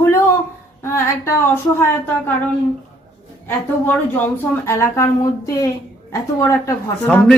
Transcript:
হলেও একটা অসহায়তা, কারণ এত বড় জমসম এলাকার মধ্যে এত বড় একটা ঘটনা। সামনে।